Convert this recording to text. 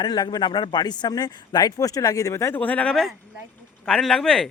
Current লাগবে না, আপনার বাড়ির সামনে লাইট পোস্টে লাগিয়ে দেবে, তাই তো? কোথায় লাগাবে? কারেন্ট লাগবে?